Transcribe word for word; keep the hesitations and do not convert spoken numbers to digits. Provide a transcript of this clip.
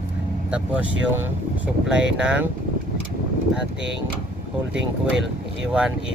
Tapos yung supply ng ating holding coil E one, E.